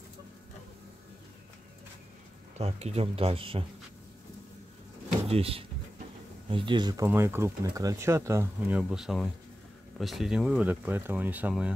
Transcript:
Так, идем дальше. Здесь же по моей крупной крольчата. У нее был самый последний выводок, поэтому они самые.